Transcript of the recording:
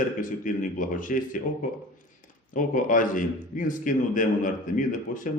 Церкви світильник благочестя, око Азії. Він скинув демона Артеміда по всьому.